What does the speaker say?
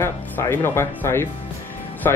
ใสมันออกไปใส